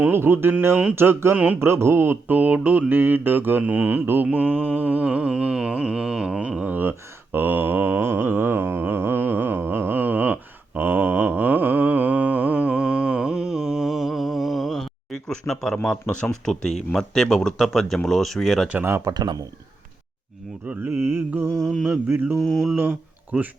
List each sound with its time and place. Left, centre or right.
0.0 s speech: right
3.6 s mantra: right
6.6 s a sound: right
7.3 s mantra: right
10.8 s humming: right; by 16.0 s centre
16.5 s speech: centre
18.8 s speech: right
20.7 s speech: right
21.1 s mantra: right
22.0 s speech: right
22.4 s speech: centre
22.7 s speech: right